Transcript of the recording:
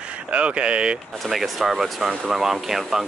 Okay. I have to make a Starbucks run because my mom can't function.